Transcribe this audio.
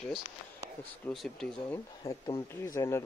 Dress, exclusive design, একদম designer.